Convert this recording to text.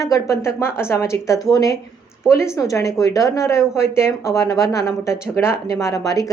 ગઢ પંથકમાં અસામાજિક તત્વોને પોલીસનો જાણે કોઈ ડર ન રહ્યો હોય તેમ અવારનવાર નાના મોટા ઝઘડા અને મારામારી.